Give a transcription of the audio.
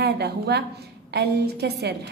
هذا هو الكسر.